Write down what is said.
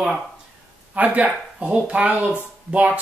I've got a whole pile of boxes.